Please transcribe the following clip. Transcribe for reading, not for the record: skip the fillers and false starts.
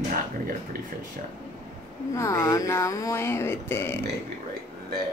Not gonna get a pretty face shot. No, no, muévete. Maybe right there.